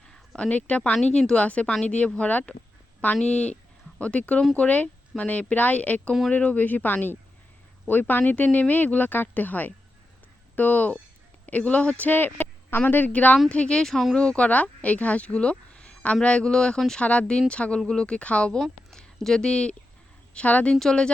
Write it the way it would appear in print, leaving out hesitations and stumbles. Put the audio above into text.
অনেকটা পানি কিন্তু আছে, পানি দিয়ে ভরাট। পানি অতিক্রম করে মানে প্রায় এক কোমরেরও বেশি পানি, ওই পানিতে নেমে এগুলো কাটতে হয়। তো এগুলো হচ্ছে আমাদের গ্রাম থেকে সংগ্রহ করা এই ঘাসগুলো। আমরা এগুলো এখন সারা দিন ছাগলগুলোকে খাওয়াবো। যদি সারাদিন চলে যায়।